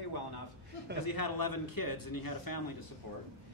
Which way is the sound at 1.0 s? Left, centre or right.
Left.